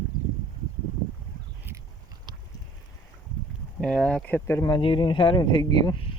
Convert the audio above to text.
આ ખેતરમાં જીરું સારું થઈ ગયું.